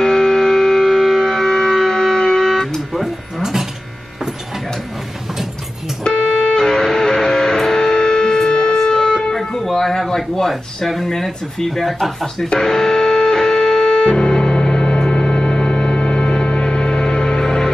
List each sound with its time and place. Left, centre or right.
0.0 s music: centre
2.9 s music: centre
6.0 s music: left
6.5 s music: centre
10.8 s speech: centre
12.5 s music: centre
14.1 s music: centre